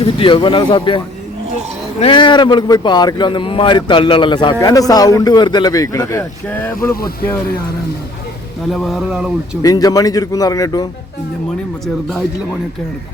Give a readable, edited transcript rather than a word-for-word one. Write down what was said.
Fit ചെയ്യോ അതുപോലെ സാപ്പിയെ? നേരം വെളുക്ക് പോയി പാർക്കിൽ വന്ന് ഇമ്മാരി തള്ളല്ലേ സാപ്പിയ. എന്റെ സൗണ്ട് വെറുതെ അല്ലേ ഉപയോഗിക്കണത്. കേബിള് പൊട്ടിയവരെ ഞാനാണ് നല്ല വേറൊരാളെ വിളിച്ചു. ഇഞ്ചൻ പണി ചുരുക്കും പറഞ്ഞിട്ടു. ഇഞ്ചൻ പണി ചെറുതായിട്ടുള്ള പണിയൊക്കെ എടുക്കും.